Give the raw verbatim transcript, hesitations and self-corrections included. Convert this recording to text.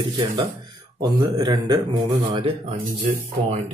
ഇരിക്കേണ്ട ഒന്ന്, രണ്ട്, മൂന്ന്, നാല്, അഞ്ച് പോയിന്റ്.